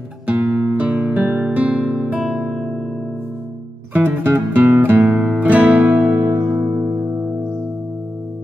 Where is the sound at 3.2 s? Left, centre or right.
Right.